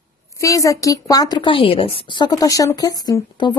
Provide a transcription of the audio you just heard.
Fiz aqui 4 carreiras, só que eu tô achando que é 5, então eu vou